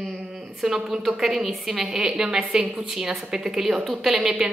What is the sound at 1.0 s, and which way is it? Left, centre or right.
A woman's voice, centre.